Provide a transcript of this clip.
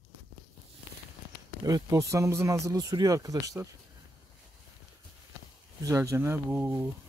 Evet, bostanımızın hazırlığı sürüyor arkadaşlar. Güzelce ne bu.